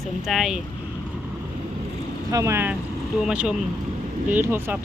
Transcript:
สนใจ เข้ามาดูมาชมหรือโทรสอบ